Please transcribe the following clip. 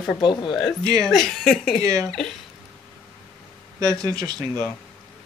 For both of us. Yeah. Yeah. That's interesting, though.